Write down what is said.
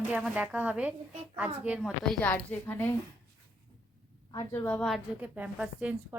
আমার দেখা হবে। আজকের মতো এই যে আর্য এখানে, আর্যর বাবা আর্যকে প্যাম্পাস চেঞ্জ।